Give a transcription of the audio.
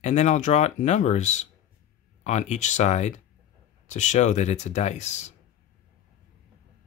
And then I'll draw numbers on each side to show that it's a dice.